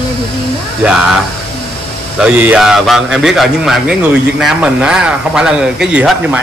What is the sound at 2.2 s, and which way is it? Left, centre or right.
Speech, centre.